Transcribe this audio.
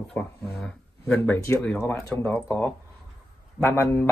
Khoảng gần 7 triệu gì đó các bạn. Trong đó có 3